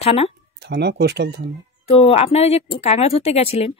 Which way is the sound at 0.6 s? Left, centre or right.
Right.